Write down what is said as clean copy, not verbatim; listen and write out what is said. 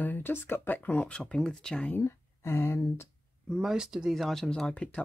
Just got back from op shopping with Jane, and most of these items I picked up